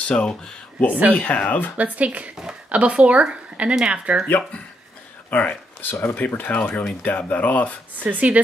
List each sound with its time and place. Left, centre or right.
0.0 s speech: centre
1.8 s a woman's voice: right
5.3 s speech: left
8.0 s a woman's voice: right